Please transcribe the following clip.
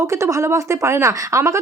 কাউকে তো ভালোবাসতে পারে না, আমাকে।